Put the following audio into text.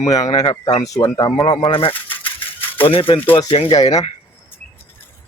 เมืองนะครับ ตามสวนตามมะเลาะมะละแมะ ตัวนี้เป็นตัวเสียงใหญ่นะ